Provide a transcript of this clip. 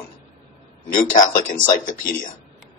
New Catholic Encyclopedia.